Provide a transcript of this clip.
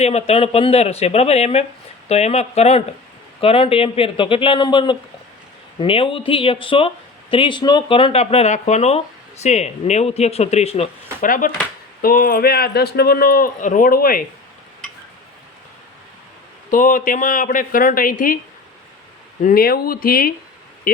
એમાં 315 છે, બરાબર, એમએમ. તો એમાં કરંટ એમ્પિયર તો કેટલા નંબરનો? 90થી 130નો કરંટ આપણે રાખવાનો છે, 90થી 130નો, બરાબર. તો હવે આ 10 નંબરનો રોડ હોય તો તેમાં આપણે કરંટ અહીંથી 90થી